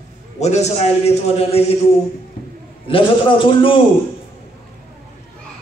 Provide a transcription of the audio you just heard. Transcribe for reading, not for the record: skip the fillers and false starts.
ወደ እስራኤል ቤት ወደ እኔ ሂዱ፣ ለፍጥረት ሁሉ።